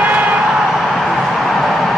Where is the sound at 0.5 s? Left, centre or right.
Centre.